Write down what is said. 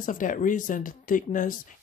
Of that reason, the thickness